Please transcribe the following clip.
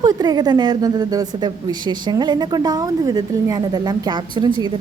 അപ്പോൾ ഇത്രയൊക്കെ തന്നെയായിരുന്നു ഇന്നത്തെ ദിവസത്തെ വിശേഷങ്ങൾ. എന്നെ കൊണ്ടാവുന്ന വിധത്തിൽ ഞാനതെല്ലാം ക്യാപ്ചറും ചെയ്തിട്ടുണ്ട്.